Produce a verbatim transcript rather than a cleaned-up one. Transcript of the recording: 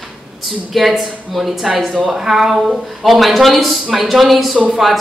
to get monetized, or how, or my journey, my journey so far.